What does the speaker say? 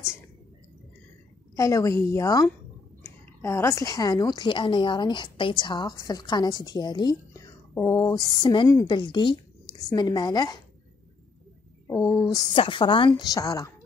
الا وهي راس الحانوت اللي انايا راني حطيتها في القناة ديالي، والسمن بلدي، سمن مالح، والزعفران شعره.